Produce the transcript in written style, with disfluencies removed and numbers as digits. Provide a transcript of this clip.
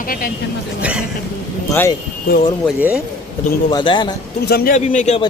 Tension मत लो, अपने सब देख लो। भाई, कोई और बोले तो तुमको बताया ना, तुम समझे अभी मैं क्या।